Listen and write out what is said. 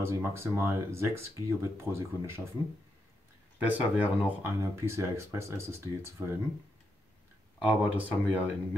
Maximal 6 Gigabit pro Sekunde schaffen. Besser wäre noch eine PCI Express SSD zu verwenden. Aber das haben wir ja in